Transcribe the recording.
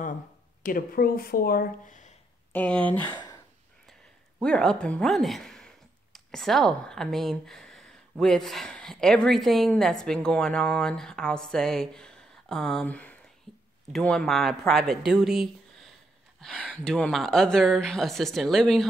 get approved for, and we're up and running. So, I mean, with everything that's been going on, I'll say doing my private duty, doing my other assisted living.